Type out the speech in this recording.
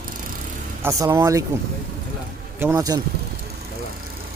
আসসালামু আলাইকুম, কেমন আছেন?